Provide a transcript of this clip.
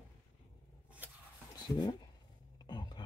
See that? Oh God.